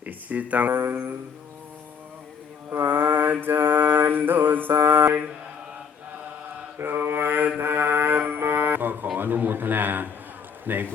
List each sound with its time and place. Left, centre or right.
0.0 s a sound: right
0.7 s mantra: right
2.6 s mantra: right
6.7 s mantra: right
8.4 s music: right
9.1 s a man's voice: right